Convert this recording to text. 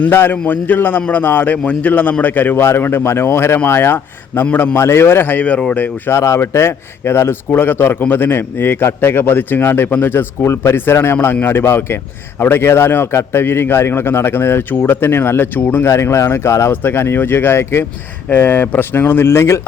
എന്തായാലും മൊഞ്ചുള്ള നമ്മുടെ നാട്, മൊഞ്ചുള്ള നമ്മുടെ കരുവാരക്കുണ്ട് മനോഹരമായ നമ്മുടെ മലയോര ഹൈവേ റോഡ് ഉഷാറാവട്ടെ. ഏതായാലും സ്കൂളൊക്കെ തുറക്കുമ്പോഴത്തേന് ഈ കട്ടയൊക്കെ പതിച്ചെങ്ങാണ്ട് ഇപ്പം എന്താ വെച്ചാൽ സ്കൂൾ പരിസരമാണ് നമ്മൾ അങ്ങാടി ഭാഗമൊക്കെ, അവിടേക്ക് ഏതായാലും കട്ടവീരിയും കാര്യങ്ങളൊക്കെ നടക്കുന്നത് ചൂടത്ത് തന്നെയാണ്, നല്ല ചൂടും കാര്യങ്ങളാണ്. കാലാവസ്ഥയ്ക്ക് അനുയോജ്യമായക്ക് പ്രശ്നങ്ങളൊന്നും ഇല്ലെങ്കിൽ.